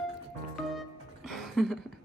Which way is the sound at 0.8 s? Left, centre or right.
Centre.